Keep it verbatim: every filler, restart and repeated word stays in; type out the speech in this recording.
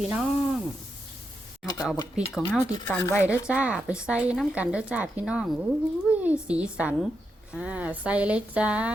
พี่น้อง เฮาก็เอาบักพริกของเฮาที่ตำไว้เด้อจ้า ไปใส่น้ำกันเด้อจ้าพี่น้องอุ้ยสีสันอ่าใส่เลยจ้า